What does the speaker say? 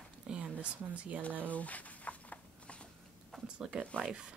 And this one's yellow. Let's look at life.